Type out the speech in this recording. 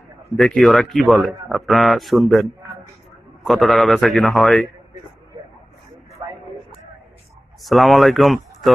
দেখি ওরা কি বলে, আপনারা শুনবেন কত টাকা বেচা কিনা হয়। সালাম আলাইকুম। তো।